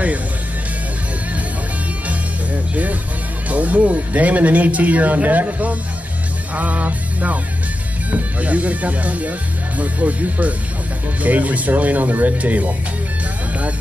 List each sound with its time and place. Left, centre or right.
2.0 s music: right
3.4 s speech: right
6.5 s music: right
8.1 s speech: right